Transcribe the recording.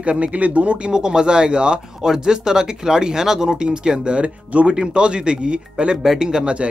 करने के लिए दोनों टीमों को मजा आएगा। और जिस तरह के खिलाड़ी है ना दोनों टीम्स के अंदर, जो भी टीम टॉस जीतेगी पहले बैटिंग करना चाहेगी।